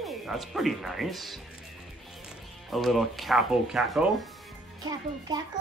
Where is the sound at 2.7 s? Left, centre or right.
Centre.